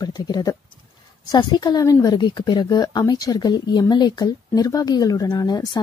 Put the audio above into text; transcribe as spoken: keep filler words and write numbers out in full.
ஏற்படுத்துகிறது. சசிகலாவின் வருகைக்கு பிறகு அமைச்சர்கள், எம் எல் ஏக்கள், நிர்வாகிகளுடனான.